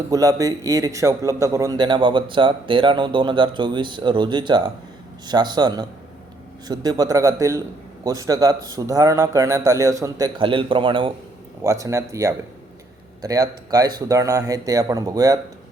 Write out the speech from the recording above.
गुलाबी ई रिक्षा उपलब्ध करून देण्याबाबतचा 13/9/2024 रोजीचा शासन शुद्धीपत्रकातील कोष्टकात सुधारणा करण्यात आली असून ते खालीलप्रमाणे वाचण्यात यावे. तर यात काय सुधारणा आहे ते आपण बघूयात.